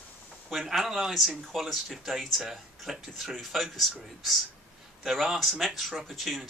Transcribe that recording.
When analysing qualitative data collected through focus groups, there are some extra opportunities.